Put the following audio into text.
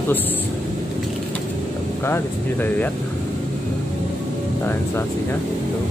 Terus kita buka, di sini bisa dilihat cara instalasinya. Tuh.